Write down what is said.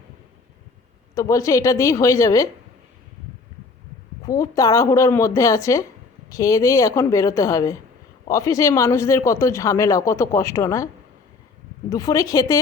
তো বলছে এটা দিয়েই হয়ে যাবে। খুব তাড়াহুড়োর মধ্যে আছে, খেয়ে দিয়েই এখন বেরোতে হবে। অফিসে মানুষদের কত ঝামেলা, কত কষ্ট না। দুপুরে খেতে।